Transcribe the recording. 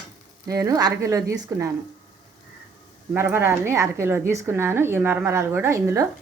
నేను అరకిలో తీసుకున్నాను మరమరాలని, అరకిలో తీసుకున్నాను. ఈ మరమరాలు కూడా ఇందులో.